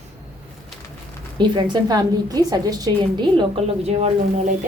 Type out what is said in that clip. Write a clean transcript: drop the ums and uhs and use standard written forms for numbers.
Me friends and ఫ్యామిలీకి suggest చేయండి. లోకల్లో విజయవాడలో ఉన్న వాళ్ళైతే.